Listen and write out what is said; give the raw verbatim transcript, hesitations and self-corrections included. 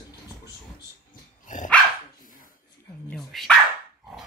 No, she.